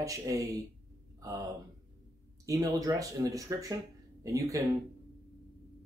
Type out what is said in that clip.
A email address in the description, and you can